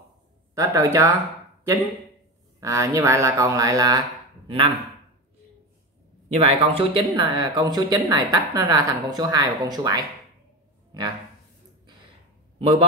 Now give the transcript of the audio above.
Ta trừ cho 9. Như vậy là còn lại là 5. Như vậy con số 9 này tách nó ra thành con số 2 và con số 7. 14.